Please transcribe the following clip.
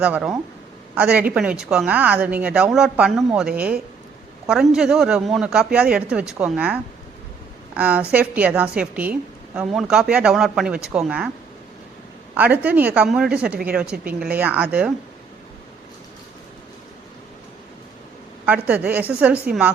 தான் வரும். அதை ரெடி பண்ணி வச்சுக்கோங்க. அதை நீங்கள் டவுன்லோட் பண்ணும் போதே குறைஞ்சது ஒரு 3 காப்பியாவது எடுத்து வச்சுக்கோங்க. சேஃப்டி, அதான் சேஃப்டி. 3 காப்பியாக டவுன்லோட் பண்ணி வச்சுக்கோங்க. அடுத்து நீங்கள் கம்யூனிட்டி சர்டிஃபிகேட் வச்சுருப்பீங்க இல்லையா, அது. அடுத்தது எஸ்எஸ்எல்சி மார்க்.